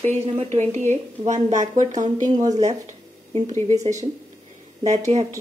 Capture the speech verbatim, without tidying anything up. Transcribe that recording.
Page number twenty-eight, one backward counting was left in previous session that you have to.